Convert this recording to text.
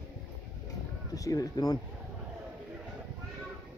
To see what's going on.